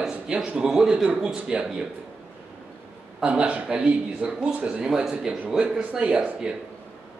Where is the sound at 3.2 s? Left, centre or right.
Right.